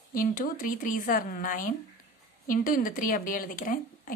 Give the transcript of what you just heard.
Into 3 3s are 9 into இந்த 3 அப்படியே எழுதிக்கிறேன்.